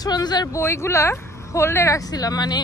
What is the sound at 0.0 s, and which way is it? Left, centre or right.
A woman's voice, centre.